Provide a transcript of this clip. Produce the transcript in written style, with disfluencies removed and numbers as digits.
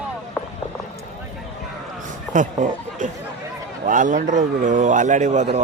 వాళ్ళు ఉంటారు ఇప్పుడు, వాళ్ళు అడిగిపోతారు.